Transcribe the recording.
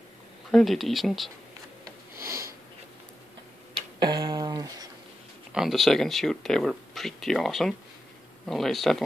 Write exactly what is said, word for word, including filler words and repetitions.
Pretty decent. Um, on the second shoot they were pretty awesome. I'll lace that one.